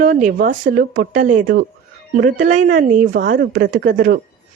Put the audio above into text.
నివాసులు పుట్టలేదు, మృతులైన నీ వారు బ్రతుకుదురు.